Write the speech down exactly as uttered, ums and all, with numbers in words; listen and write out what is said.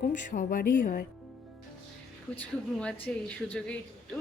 সবারই হয়। পুচকু ঘুমাচ্ছে, এই সুযোগে একটু।